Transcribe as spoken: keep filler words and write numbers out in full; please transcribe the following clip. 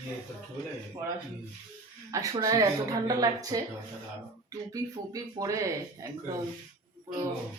পড়াশোনা। আর সোনার এত ঠান্ডা লাগছে, টুপি ফুপি পরে একদম পুরো।